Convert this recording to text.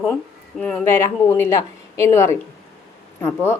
വരാൻ പോകുന്നില്ല എന്ന് പറയും. അപ്പോൾ.